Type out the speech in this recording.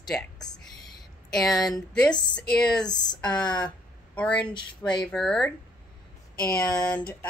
Sticks. And this is orange flavored, and